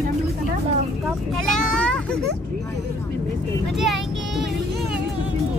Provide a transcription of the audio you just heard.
Hello, मुझे आएंगे।